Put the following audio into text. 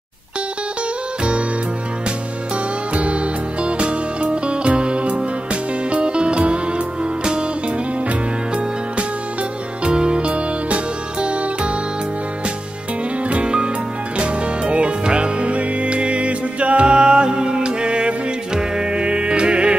More families are dying every day.